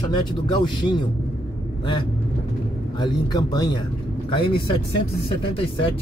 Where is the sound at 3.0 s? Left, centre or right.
Centre.